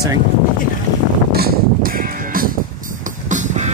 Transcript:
Sing.